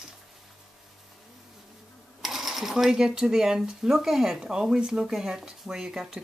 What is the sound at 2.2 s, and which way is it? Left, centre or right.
Speech, centre.